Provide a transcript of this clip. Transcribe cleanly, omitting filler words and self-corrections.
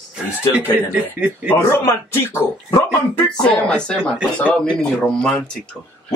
He's still Kenyan. Awesome. Romantico. Romantico. Sema sema kwa sababu mimi ni romantico.